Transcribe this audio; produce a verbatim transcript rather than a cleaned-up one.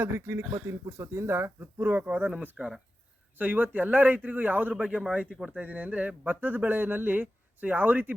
Agri clinic ಮತ್ತು inputs ವತಿಯಿಂದ ಹೃತ್ಪೂರ್ವಕವಾದ ನಮಸ್ಕಾರ. ಸೊ ಇವತ್ತು ಎಲ್ಲ ರೈತರಿಗೂ ಯಾವುದ್ರ ಬಗ್ಗೆ ಮಾಹಿತಿ ಕೊಡ್ತಾ ಇದ್ದೀನಿ ಅಂದರೆ, ಭತ್ತದ ಬೆಳೆಯಲ್ಲಿ ಸೊ ಯಾವ ರೀತಿ.